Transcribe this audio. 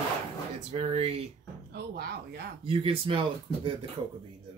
It's very... Oh, wow, yeah. You can smell the cocoa beans in